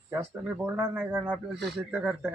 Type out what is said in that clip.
जास्त मी बोलणार नाही, कारण आपल्याला ते सिद्ध करता.